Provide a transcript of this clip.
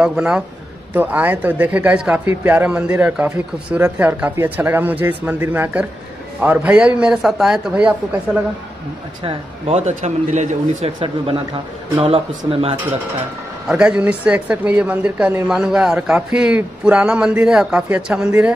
बनाओ तो आए तो देखे गाइस, काफ़ी प्यारा मंदिर है, काफ़ी खूबसूरत है और काफ़ी अच्छा लगा मुझे इस मंदिर में आकर। और भैया भी मेरे साथ आए, तो भैया आपको कैसा लगा? अच्छा है, बहुत अच्छा मंदिर है जो 1961 में बना था, 9 लाख उस समय महत्व रखता है। और गाइस 1961 में ये मंदिर का निर्माण हुआ और काफ़ी पुराना मंदिर है और काफ़ी अच्छा मंदिर है।